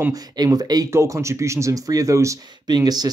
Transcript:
Come in with 8 goal contributions and 3 of those being assists.